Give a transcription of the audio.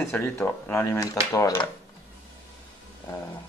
Inserito l'alimentatore.